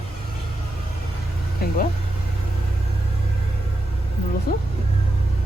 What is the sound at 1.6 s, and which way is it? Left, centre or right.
Vehicle, left.